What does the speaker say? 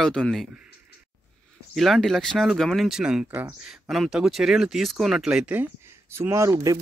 అవుతుంది. ఇలాంటి లక్షణాలు గమనించినాక మనం తగు చర్యలు తీసుకున్నట్లయితే సుమారు